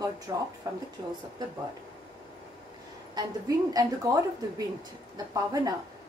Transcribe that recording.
Got dropped from the claws of the bird. And the wind and the god of the wind, the Pavana,